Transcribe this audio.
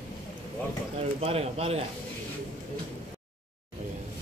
பாருங்க பாருங்க.